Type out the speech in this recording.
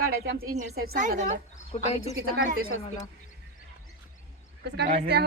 काढायचे आमचे इंजिनियर साहेब सांगायला लागले. कुठे चुकीचं काढते स्वस्तिक. कसं काढायचं?